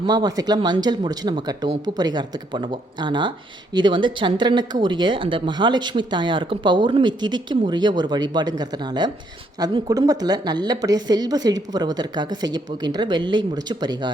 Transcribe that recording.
அமாவாசைக்கெலாம் மஞ்சள் முடிச்சு நம்ம கட்டுவோம், உப்பு பரிகாரத்துக்கு பண்ணுவோம். ஆனால் இது வந்து சந்திரனுக்கு உரிய அந்த மகாலட்சுமி தாயாருக்கும் பௌர்ணமி திதிக்கும் உரிய ஒரு வழிபாடுங்கிறதுனால, அதுவும் குடும்பத்தில் நல்லபடியாக செல்வ செழிப்பு வருவதற்காக செய்ய போகின்ற வெள்ளை முடிச்சு பரிகாரம்.